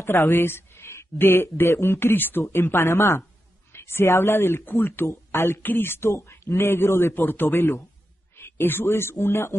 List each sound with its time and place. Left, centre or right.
0.0 s speech: left
2.5 s a man's voice: left
3.7 s a sound: left
4.1 s speech: left
4.4 s speech: left
5.0 s speech: left
5.6 s speech: left
6.1 s a man's voice: left
8.4 s a sound: left
8.8 s a man's voice: left